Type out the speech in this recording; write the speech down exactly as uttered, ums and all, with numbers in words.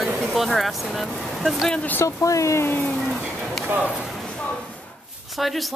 People and harassing them because the bands are still playing. So I just